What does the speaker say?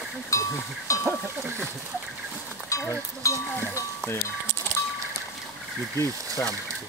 You give some.